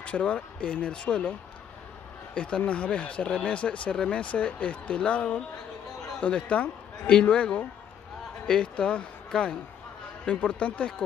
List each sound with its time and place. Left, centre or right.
0.0 s speech: left
2.3 s speech: centre